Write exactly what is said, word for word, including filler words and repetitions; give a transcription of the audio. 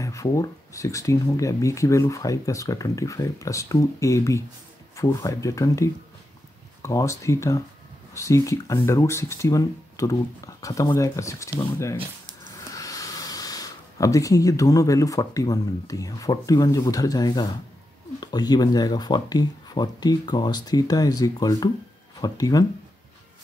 है four, sixteen हो गया। बी की वैल्यू फाइव का square twenty five plus two a b, four five जो twenty, cos theta, सी की under root sixty one, तो रूट खत्म हो जाएगा, सिक्सटी वन हो जाएगा। अब देखिए ये दोनों value forty one मिलती है, फोर्टी वन जब उधर जाएगा तो ये बन जाएगा forty, forty cos theta is equal to forty one.